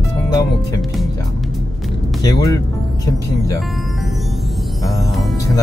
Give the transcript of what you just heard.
통나무 캠핑장, 개울 캠핑장. 아, 엄청난.